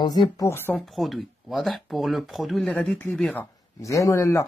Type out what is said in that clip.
L'enzyme pour son produit، واضح؟ Pour le produit اللي غادي تليبيغا. مزيان ولا لا؟